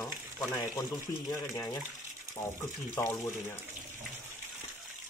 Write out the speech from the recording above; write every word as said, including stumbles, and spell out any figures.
Đó, con này con rô phi nhá cả nhà nhé, to cực kỳ to luôn rồi nhá.